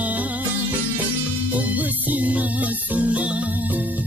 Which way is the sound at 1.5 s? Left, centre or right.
Right.